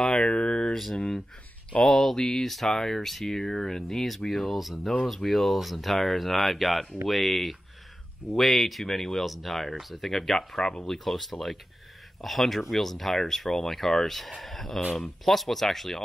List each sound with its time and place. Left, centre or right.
0.0 s a sound: left
0.9 s speech: centre
1.8 s speech: centre